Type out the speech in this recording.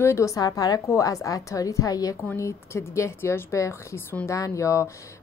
دو سرپرک رو از عطاری تهیه کنید که دیگه احتیاج به خیسوندن یا.